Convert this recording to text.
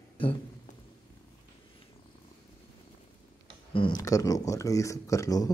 कर लो कर लो, ये सब कर लो।